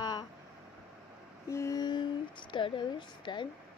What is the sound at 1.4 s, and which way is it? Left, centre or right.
Speech, centre.